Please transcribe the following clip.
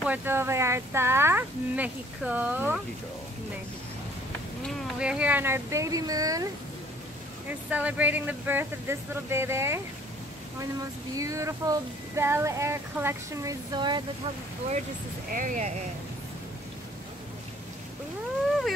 Puerto Vallarta, Mexico. Mexico. Mexico. We're here on our baby moon. We're celebrating the birth of this little baby. We're in the most beautiful Bel Air Collection Resort. Look how gorgeous this area is. Ooh, we